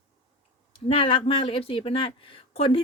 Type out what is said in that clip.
น่ารักมากเลย FC ป้านาฏคนที่